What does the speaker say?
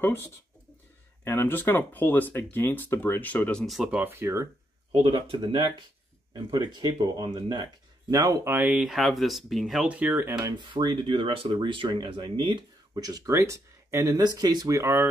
Post. And I'm just going to pull this against the bridge so it doesn't slip off here. Hold it up to the neck and put a capo on the neck. Now I have this being held here and I'm free to do the rest of the restring as I need, which is great. And in this case, we are